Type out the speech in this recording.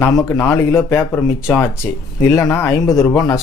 நமக்கு 4 kilo paper மிச்சம் ஆச்சு. இல்லைன்னா 50 ரூபாய்.